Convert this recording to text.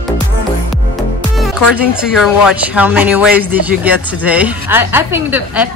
According to your watch, how many waves did you get today? I think the app